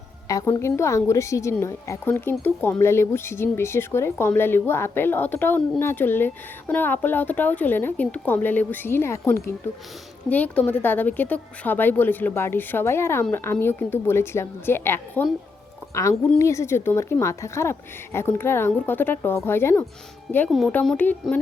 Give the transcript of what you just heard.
এখন কিন্তু আঙ্গুরের সিজন নয়, এখন কিন্তু কমলা লেবুর সিজন, বিশেষ করে কমলা লেবু। আপেল অতটাও না চললে, মানে আপেল অতটাও চলে না, কিন্তু কমলা লেবুর সিজন এখন কিন্তু। যাই হোক, তোমাদের দাদাভাইকে তো সবাই বলেছিল, বাড়ির সবাই, আর আমিও কিন্তু বলেছিলাম যে এখন আঙ্গুর নিয়ে এসেছো, তোমার কি মাথা খারাপ? এখনকার আঙ্গুর কতটা টক হয় জানো? যাই হোক, মোটামুটি মানে।